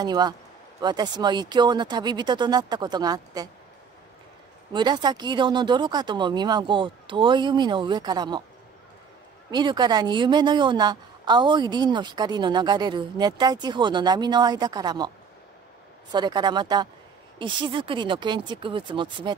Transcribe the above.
には私も異教の旅人となったことがあって、紫色の泥かとも見まごう遠い海の上からも、見るからに夢のような青い輪の光の流れる熱帯地方の波の間からも、それからまた石造りの建築物も冷